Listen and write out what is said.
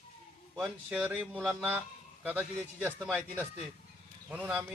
पण शहरी मुलांना कदाचित याची जास्त माहिती नसते, म्हणून आम्ही.